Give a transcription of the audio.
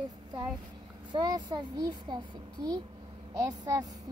Só essas iscas aqui, essas.